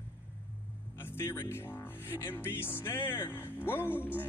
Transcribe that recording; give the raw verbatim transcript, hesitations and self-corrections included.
Etheric and B Snare. Whoa.